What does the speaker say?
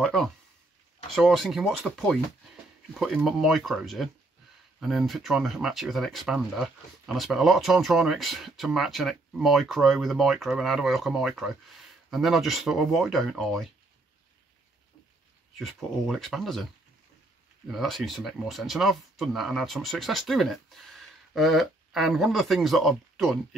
Like, oh. So I was thinking, what's the point in putting micros in and then trying to match it with an expander? And I spent a lot of time trying to match a micro with a micro, and how do I hook a micro? And then I just thought, well, why don't I just put all expanders in? You know, that seems to make more sense. And I've done that and had some success doing it. And one of the things that I've done